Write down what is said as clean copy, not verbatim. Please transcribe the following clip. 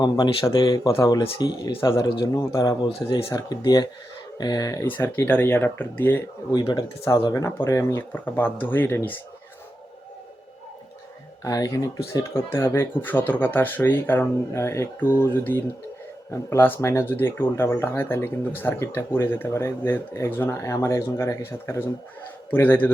কোম্পানির সাথে কথা বলেছি এই চার্জারের জন্য, তারা বলছে যে এই সার্কিট দিয়ে, এই সার্কিট আর এই অ্যাডাপ্টার দিয়ে ওই ব্যাটারিতে চার্জ হবে না। পরে আমি এক প্রকার বাধ্য হয়ে এটা নিছি। আর এখানে একটু সেট করতে হবে খুব সতর্কতার সহিত, কারণ একটু যদি প্লাস মাইনাস যদি একটু উল্টাপাল্টা হয় তাহলে কিন্তু সার্কিটটা পুড়ে যেতে পারে। যে একজন আমার একজনকার একই সাথে একজন পুড়ে যাইতে।